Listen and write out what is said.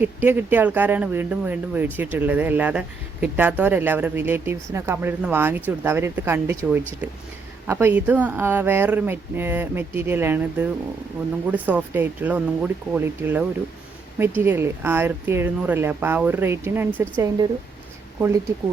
കിട്ടിയ കിട്ടിയ ആൾക്കാരാണ് വീണ്ടും വീണ്ടും മേടിച്ചിട്ടുള്ളത്. അല്ലാതെ കിട്ടാത്തവരല്ല. അവരുടെ റിലേറ്റീവ്സിനൊക്കെ നമ്മളിരുന്ന് വാങ്ങിച്ചു കൊടുത്ത് അവരെടുത്ത് കണ്ട് ചോദിച്ചിട്ട്. അപ്പോൾ ഇത് വേറൊരു മെറ്റീരിയലാണ്. ഇത് ഒന്നും കൂടി സോഫ്റ്റ് ആയിട്ടുള്ള, ഒന്നും കൂടി ക്വാളിറ്റി ഉള്ള ഒരു മെറ്റീരിയൽ. 1700 അല്ലേ? അപ്പോൾ ആ ഒരു റേറ്റിനനുസരിച്ച് അതിന്റെ ഒരു ക്വാളിറ്റി.